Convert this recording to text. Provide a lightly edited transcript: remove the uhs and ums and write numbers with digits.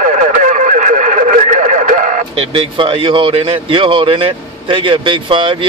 Hey, Big Five, you holding it? You're holding it. Take it, Big Five. You